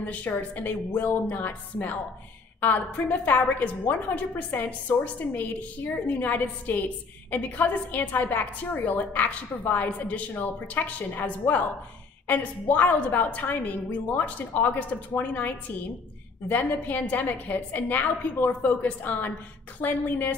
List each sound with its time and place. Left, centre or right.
0.0 s a woman's voice: left